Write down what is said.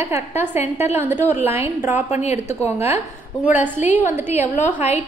கரெக்டாக சென்டரில் வந்துட்டு ஒரு லைன் ட்ரா பண்ணி எடுத்துக்கோங்க. உங்களோட ஸ்லீவ் வந்துட்டு எவ்வளோ ஹைட்